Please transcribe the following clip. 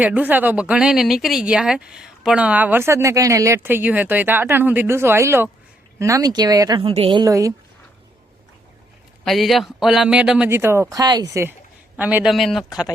ડૂસા તો ઘણાને નીકળી ગયા હે, પણ આ વરસાદને કારણે લેટ થઈ ગયું હે. તો એ અટાણ સુધી ડૂસો આઈલો નામી કહેવાય, અટાણ સુધી હેલો ઈ. હજી જો ઓલા મેડમ હજી તો ખાય છે, આ મેડમ એ નથી ખાતા.